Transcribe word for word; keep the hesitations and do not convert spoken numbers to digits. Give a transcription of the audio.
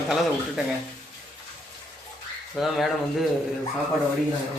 தலை விட்டுட்டேங்க. இப்போதான் மேடம் வந்து சாப்பாடு வடிக்கிறாங்க.